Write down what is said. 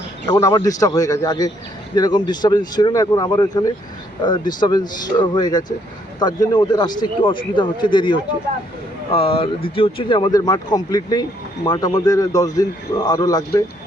এখন আবার ডিস্টার্ব হয়ে গেছে। আগে যেরকম ডিস্টারবেন্স ছিল না, এখন আবার ওইখানে ডিস্টারবেন্স হয়ে গেছে। তার জন্য ওদের আসতে একটু অসুবিধা হচ্ছে, দেরি হচ্ছে। আর দ্বিতীয় হচ্ছে যে আমাদের মাঠ কমপ্লিট নেই, মাঠ আমাদের 10 দিন আরও লাগবে।